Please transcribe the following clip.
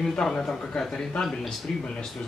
Элементарная там какая-то рентабельность, прибыльность, то есть.